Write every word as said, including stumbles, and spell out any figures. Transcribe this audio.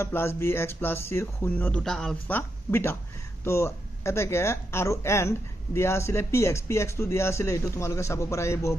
Plus B x plus চিৰ শূন্য দুটা আলফা বিটা। তো এতেকে আৰু এণ্ড দিয়া আছিলে P x, P এক্সটো দিয়া আছিলে এইটো, তোমালোকে চাব পাৰা এই।